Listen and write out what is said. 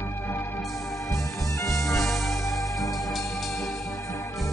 (no speech)